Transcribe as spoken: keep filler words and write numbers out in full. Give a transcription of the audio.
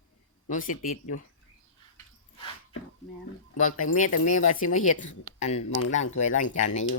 หนูสิติดอยู่ แม่น บอกตังเมตังเมว่าสิมาเฮ็ดอันหมองล้างถ้วยล้างจานให้อยู่.